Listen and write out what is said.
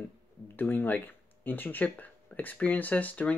Doing like internship experiences during